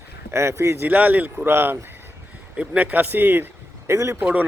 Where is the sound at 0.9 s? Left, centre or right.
Right.